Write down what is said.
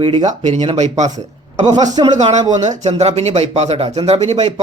പീടിക, പെരിഞ്ഞനം ബൈപ്പാസ്. അപ്പോൾ ഫസ്റ്റ് നമ്മൾ കാണാൻ പോകുന്നത് ചെന്ത്രാപ്പിന്നി ബൈപ്പാസ് കേട്ടോ. ചെന്ത്രാപ്പിന്നി.